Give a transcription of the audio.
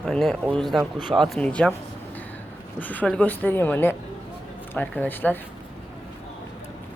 Hani o yüzden kuşu atmayacağım. Kuşu şöyle göstereyim hani arkadaşlar.